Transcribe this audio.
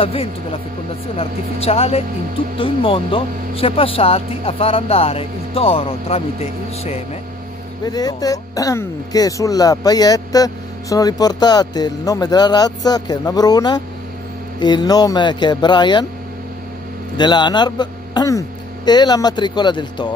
L'avvento della fecondazione artificiale in tutto il mondo si è passati a far andare il toro tramite il seme. Vedete che sulla paillette sono riportate il nome della razza, che è una bruna, il nome che è Brian dell'Anarb e la matricola del toro.